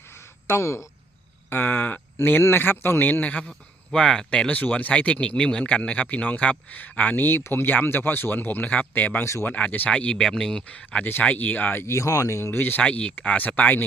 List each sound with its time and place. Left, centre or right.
0.4 s speech: left
1.5 s a man's voice: left
3.1 s a man's voice: left
3.9 s speech: centre
4.5 s a man's voice: left
8.6 s a man's voice: left
9.9 s speech: left
10.2 s speech: centre
10.7 s speech: left
11.0 s a man's voice: left
11.7 s speech: left
11.9 s speech: left
12.5 s a man's voice: left
12.8 s a man's voice: left